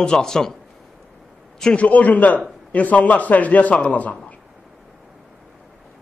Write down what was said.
Ucaltsın. Çünki o gündə insanlar səcdiyə çağırılacaqlar.